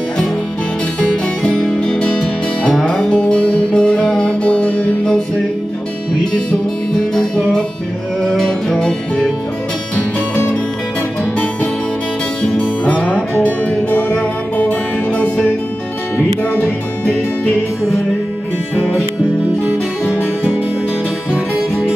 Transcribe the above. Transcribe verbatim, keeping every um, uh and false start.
Einmal, nur einmal noch sehen, wie die Sonne über Berg aufgeht. Einmal, nur einmal noch sehen, wie der Wind mit die Gräser spielt.